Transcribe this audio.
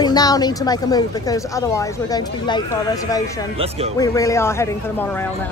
We now need to make a move because otherwise we're going to be late for our reservation. Let's go. We really are heading for the monorail now.